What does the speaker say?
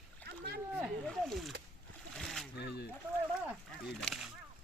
এই যে এইটা।